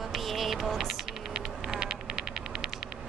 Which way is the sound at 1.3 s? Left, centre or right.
Centre.